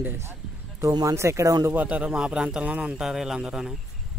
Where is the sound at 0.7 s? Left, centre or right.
Right.